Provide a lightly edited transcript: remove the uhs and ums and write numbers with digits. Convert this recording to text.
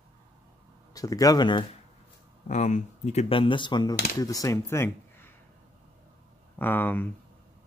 to the governor. You could bend this one to do the same thing.